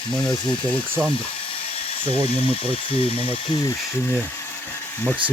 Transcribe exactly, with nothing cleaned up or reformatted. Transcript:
Мене звуть Олександр. Сьогодні ми працюємо на Київщині. Максим.